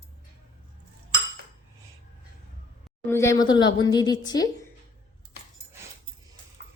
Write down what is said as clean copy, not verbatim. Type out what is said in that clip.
অনুযায়ী মতো লবণ দিয়ে দিচ্ছি।